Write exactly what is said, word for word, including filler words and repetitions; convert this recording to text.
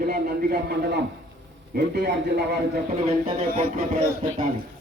జిల్లా నందిగాం మండలం, ఎన్టీఆర్ జిల్లా వారి జతలు వెంటనే కోర్టులో ప్రవేశపెట్టాలి.